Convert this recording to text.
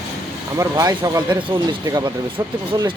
আমার ভাই সকাল থেকে 40 টাকা পাত্র, সত্যি 40।